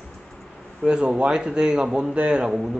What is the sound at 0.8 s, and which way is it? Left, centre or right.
A man's voice, centre.